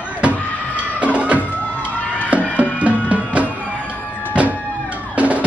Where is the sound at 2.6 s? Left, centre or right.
Centre.